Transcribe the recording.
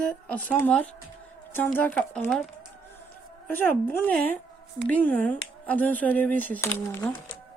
Aslan var. Bir tane daha kaplan var. Arkadaşlar, bu ne? Bilmiyorum. Adını söyleyebilirsiniz yorumlarda.